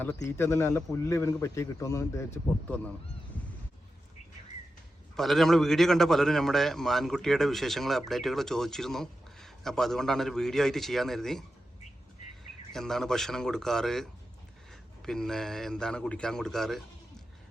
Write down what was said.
നല്ല തീറ്റ എന്തെങ്കിലും നല്ല പുല്ല് ഇവനക്ക് പറ്റിയ കിട്ടുമെന്ന് വിചാരിച്ച് പുറത്ത് വന്നതാണ്. പലരും നമ്മൾ വീഡിയോ കണ്ട പലരും നമ്മുടെ മാൻകുട്ടിയുടെ വിശേഷങ്ങൾ അപ്ഡേറ്റുകൾ ചോദിച്ചിരുന്നു. അപ്പോൾ അതുകൊണ്ടാണ് ഒരു വീഡിയോ ആയിട്ട് ചെയ്യാൻ കരുതി. എന്താണ് ഭക്ഷണം കൊടുക്കാറ്, പിന്നെ എന്താണ് കുടിക്കാൻ കൊടുക്കാറ്.